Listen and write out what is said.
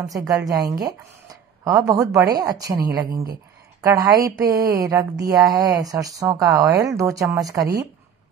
से गल जाएंगे और बहुत बड़े अच्छे नहीं लगेंगे। कढ़ाई पे रख दिया है सरसों का ऑयल 2 चम्मच करीब।